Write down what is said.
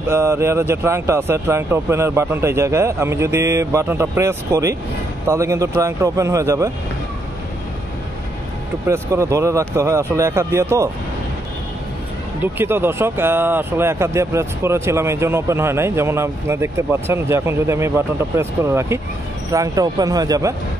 রেয়ারের যে ট্রাঙ্কটা আছে, ট্রাঙ্কটা ওপেনের বাটনটা এই জায়গায়, আমি যদি বাটনটা প্রেস করি তাহলে কিন্তু ট্রাঙ্কটা ওপেন হয়ে যাবে। একটু প্রেস করে ধরে রাখতে হয়, আসলে এক হাত দিয়ে তো, দুঃখিত দর্শক, আসলে এক হাত দিয়ে প্রেস করেছিলাম এই জন্য ওপেন হয় নাই। যেমন আপনি দেখতে পাচ্ছেন যে এখন যদি আমি বাটনটা প্রেস করে রাখি ট্রাঙ্কটা ওপেন হয়ে যাবে।